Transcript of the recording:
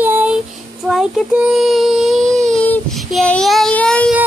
It's like a dream. Yeah, yeah, yeah, yeah.